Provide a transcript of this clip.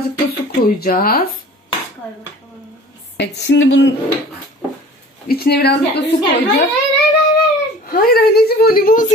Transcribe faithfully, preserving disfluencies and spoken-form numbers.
Da su koyacağız. Koy bakalım. Evet, şimdi bunun içine birazcık da su koyacağız. Hayır hayır hayır hayır. Hayır anneciğim, o limon.